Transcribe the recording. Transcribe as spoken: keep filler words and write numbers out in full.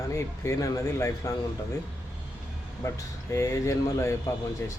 కానీ పెయిన్ అన్నది life long ఉంటుంది. బట్ ఏ జన్మలో ఏ పాపం చేసి.